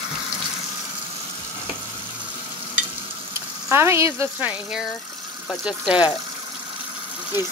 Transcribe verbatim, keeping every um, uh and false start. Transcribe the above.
I haven't used this right here, but just to do